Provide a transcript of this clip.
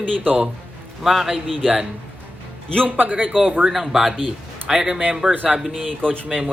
Dito, mga kaibigan, yung pag-recover ng body. I remember, sabi ni Coach Memo